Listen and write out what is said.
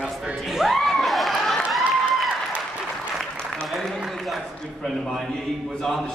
I was 13. Eddie McClintock's a good friend of mine. He was on the